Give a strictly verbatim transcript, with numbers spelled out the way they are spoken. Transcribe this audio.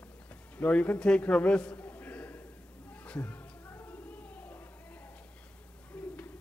No, you can take her with.